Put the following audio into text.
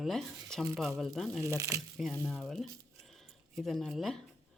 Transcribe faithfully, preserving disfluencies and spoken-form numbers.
நல்ல சம்பா அவல் தான், நல்ல கிறிஸ்பியான அவல். இதை நல்லா.